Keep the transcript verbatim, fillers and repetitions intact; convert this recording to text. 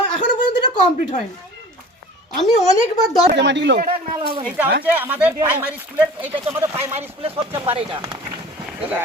এখনো পর্যন্ত এটা কমপ্লিট হয়নি। আমি অনেকবার দর মাটিগুলো এইটা হচ্ছে আমাদের প্রাইমারি স্কুলের, এইটা হচ্ছে আমাদের প্রাইমারি স্কুলের সব চেম্বার এইটা।